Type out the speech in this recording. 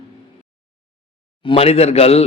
மனிதர்கள்.